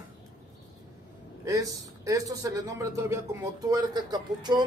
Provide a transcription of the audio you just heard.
Esto se le nombra todavía como tuerca capuchón.